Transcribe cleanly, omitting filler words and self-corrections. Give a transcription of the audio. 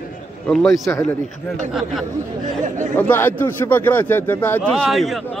الله يسهل عليك. ما عندوش بقرات هذا، ما عندوش.